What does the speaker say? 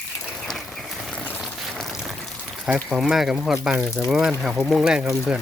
ขายของมาก็มาฮอดบ้านก็จะประมาณ 5-6 โมงแลงครับเพื่อน